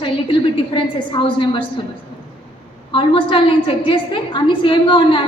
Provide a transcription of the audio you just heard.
Little bit differences house నెంబర్స్తో. Almost all నేను check చేస్తే అన్నీ సేమ్గా ఉన్నాయి.